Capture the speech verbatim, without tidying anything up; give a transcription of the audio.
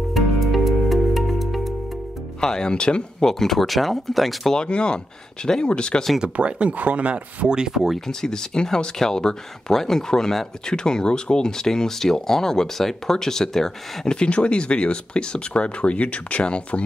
Hi, I'm Tim. Welcome to our channel, and thanks for logging on. Today we're discussing the Breitling Chronomat forty-four. You can see this in-house caliber Breitling Chronomat with two-tone rose gold and stainless steel on our website. Purchase it there. And if you enjoy these videos, please subscribe to our YouTube channel for more.